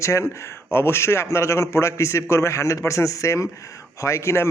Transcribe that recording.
অবশ্যই আপনারা যখন প্রোডাক্ট রিসিভ করবেন 100% সেম হয় কিনা।